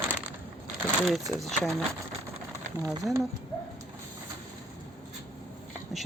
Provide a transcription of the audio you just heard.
Продається, звичайно, в магазинах.